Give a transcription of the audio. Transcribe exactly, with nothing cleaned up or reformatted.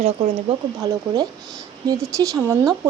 করে নেব খুব ভালো করে। দিয়ে দিচ্ছি সামান্য।